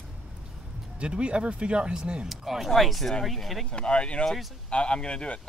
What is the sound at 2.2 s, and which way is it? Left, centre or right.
Speech, centre.